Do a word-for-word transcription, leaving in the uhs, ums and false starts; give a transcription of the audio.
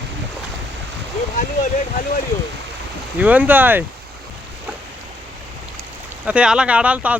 जिवंत आहे. आता याला काढायला तास.